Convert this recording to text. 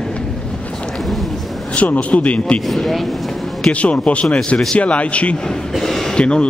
Sono studenti che possono essere sia laici che non